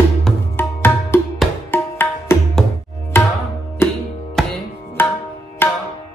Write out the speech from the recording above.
धा ती के ना ता।